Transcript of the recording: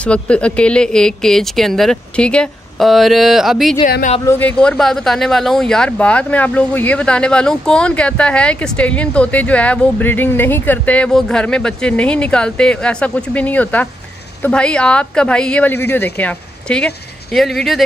इस वक्त अकेले एक केज के अंदर, ठीक है। और अभी जो है मैं आप लोगों को एक और बात बताने वाला हूँ यार, बात मैं आप लोगों को ये बताने वाला हूँ, कौन कहता है कि ऑस्ट्रेलियन तोते जो है वो ब्रीडिंग नहीं करते, वो घर में बच्चे नहीं निकालते, ऐसा कुछ भी नहीं होता। तो भाई आपका भाई ये वाली वीडियो देखें आप, ठीक है, ये वाली वीडियो।